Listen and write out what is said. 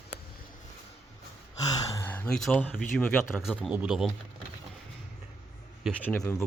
No i co? Widzimy wiatrak za tą obudową. Jeszcze nie wiem w